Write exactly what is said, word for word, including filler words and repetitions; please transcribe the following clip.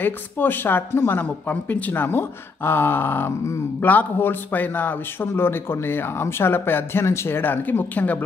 ఎక్స్పోషాట్ను మనము పంపించినాము. Black holes పైన, విశ్వంలోని కొన్ని అంశాలపై అధ్యయనం చేయడానికి, ముఖ్యంగా.